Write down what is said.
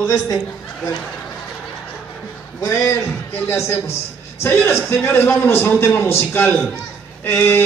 De este. Bueno, ¿qué le hacemos? Señoras y señores, vámonos a un tema musical.